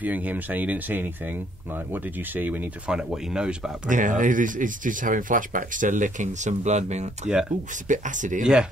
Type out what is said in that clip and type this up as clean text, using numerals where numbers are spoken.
Viewing him, saying you didn't see anything. Like, what did you see? We need to find out what he knows about Predator. Yeah, he's just having flashbacks to licking some blood, being like, ooh, it's a bit acidy, isn't it?